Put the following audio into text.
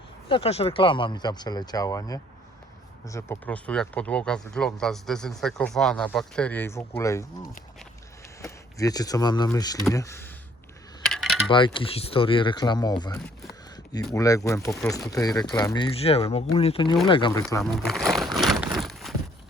Jakaś reklama mi tam przeleciała, nie? Że po prostu jak podłoga wygląda, zdezynfekowana, bakterie i w ogóle. Wiecie, co mam na myśli, nie? Bajki, historie reklamowe. I uległem po prostu tej reklamie i wziąłem. Ogólnie to nie ulegam reklamom, bo